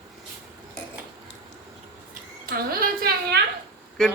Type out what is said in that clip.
അങ്ങനെ വെച്ച് കഴിഞ്ഞാൽ.